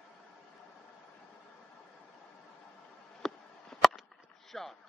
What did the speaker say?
Shot.